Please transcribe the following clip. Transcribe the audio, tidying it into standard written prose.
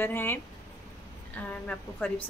हैं। एंड मैं आपको करीब से।